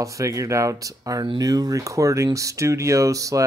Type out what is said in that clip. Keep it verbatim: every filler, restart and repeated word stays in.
Figured out our new recording studio slash.